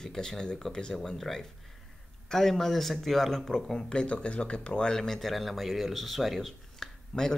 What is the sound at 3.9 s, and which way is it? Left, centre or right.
Speech, left.